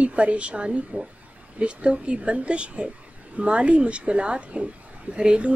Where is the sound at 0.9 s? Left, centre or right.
Right.